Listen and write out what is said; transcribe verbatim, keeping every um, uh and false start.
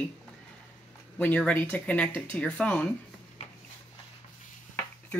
When you're ready to connect it to your phone, through